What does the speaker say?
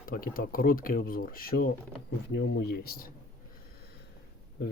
Так, і так, короткий обзор. Що в ньому є?